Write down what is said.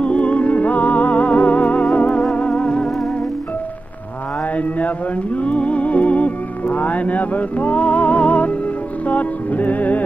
Moonlight. I never knew, I never thought such bliss.